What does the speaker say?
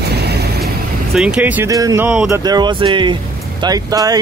So in case you didn't know that there was a Taytay